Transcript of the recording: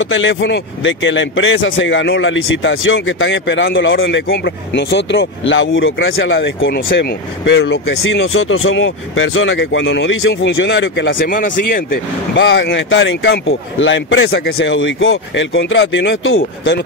Teléfono de que la empresa se ganó la licitación, que están esperando la orden de compra. Nosotros la burocracia la desconocemos, pero lo que sí nosotros somos personas que cuando nos dice un funcionario que la semana siguiente van a estar en campo la empresa que se adjudicó el contrato y no estuvo, entonces.